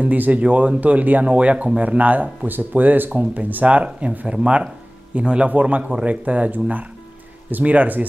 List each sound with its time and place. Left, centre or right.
0.0 s speech: right